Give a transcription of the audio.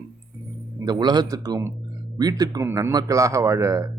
இந்த உலகத்துக்கும் வீட்டுக்கும் நன்மக்களாக வாழ.